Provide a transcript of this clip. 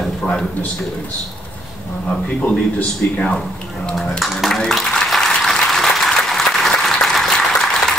The private misgivings. People need to speak out, and I.